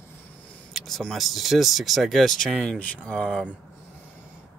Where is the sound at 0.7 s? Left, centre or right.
Centre.